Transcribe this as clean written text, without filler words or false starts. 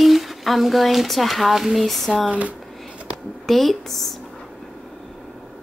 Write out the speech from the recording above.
I'm going to have me some dates.